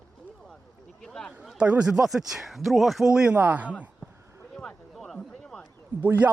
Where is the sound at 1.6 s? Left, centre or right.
Centre.